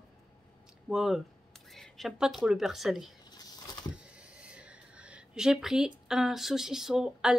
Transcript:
Moi, j'aime pas trop le beurre salé. J'ai pris un saucisson à